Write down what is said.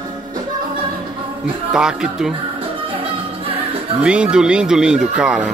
Intacto. Lindo, lindo, lindo, cara.